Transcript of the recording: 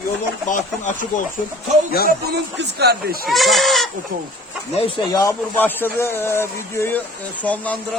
Yolun bahtın açık olsun. Tavuk da bunun kız kardeşi. Bak o tavuk. Neyse, yağmur başladı. Videoyu sonlandıralım.